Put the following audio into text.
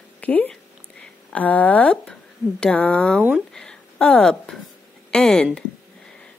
Okay, up, down, up, N.